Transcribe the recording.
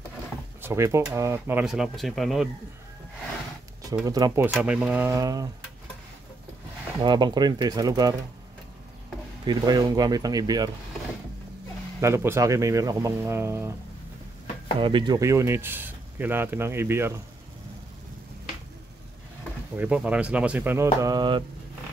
So okay po, at maraming salamat po sa inyong panood. So ganito lang po sa may mga bang kuryente sa lugar, pwede ba kayong gumamit ng AVR? Lalo po sa akin, may meron ako mga video units, kailangan natin ng AVR. Okay po, maraming salamat sa inyong panood at